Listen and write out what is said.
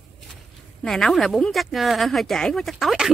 Này nấu này bún chắc hơi trễ quá, chắc tối ăn.